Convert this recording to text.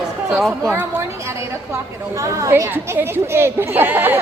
So tomorrow morning at 8 o'clock it opens. 8 to 8.